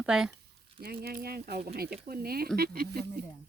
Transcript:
ไป ย่างย่างย่างเขาบ่ให้จักคนแน่ ไม่แดง